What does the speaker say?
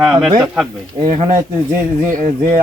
হ্যাঁ, মেদটা থাকবে। এখানে যে যে যে।